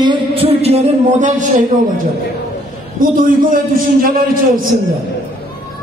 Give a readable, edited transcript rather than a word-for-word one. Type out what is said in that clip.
Türkiye'nin model şehri olacak. Bu duygu ve düşünceler içerisinde.